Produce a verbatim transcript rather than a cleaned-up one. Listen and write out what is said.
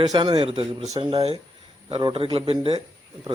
നേതൃത്വത്തിൽ പ്രസിഡന്റായി റോട്ടറി ക്ലബിന്റെ.